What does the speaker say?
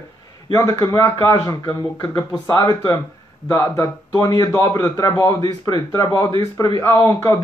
I onda kad mu ja kažem, kad ga posavetujem da to nije dobro, da treba ovde ispraviti, treba ovde ispravi, a on kao.